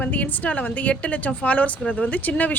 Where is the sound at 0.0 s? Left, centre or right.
Left.